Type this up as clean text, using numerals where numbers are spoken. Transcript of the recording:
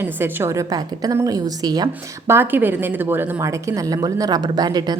അനുസരിച്ച് ഓരോ പാക്കറ്റ് നമ്മൾ യൂസ് ചെയ്യാം. ബാക്കി വരുന്നതിന് ഇതുപോലെ ഒന്ന് മടക്കി നല്ലപോലെ ഒന്ന് റബ്ബർ ബാൻഡ് ഇട്ട്.